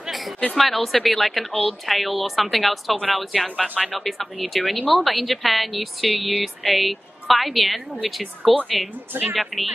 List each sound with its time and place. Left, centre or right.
0.6 s speech: centre
3.6 s speech: left
3.9 s speech: centre